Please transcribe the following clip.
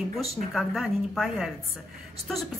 И больше никогда они не появятся. Что же